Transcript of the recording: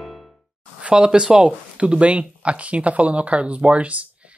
Fala pessoal, tudo bem? Aqui quem está falando é o Carlos Borges.